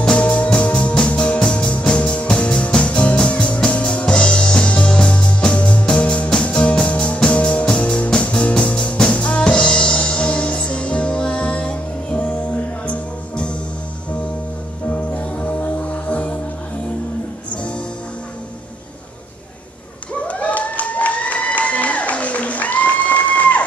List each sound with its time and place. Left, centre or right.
0.1 s music: left
14.9 s music: left
20.2 s applause: left